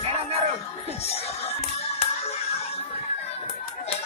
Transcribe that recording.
Madam గారు.